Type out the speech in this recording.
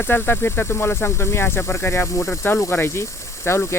चालता फिरता तुम्हाला सांगतो मी, अशा प्रकारे मोटर चालू करायची. चालू.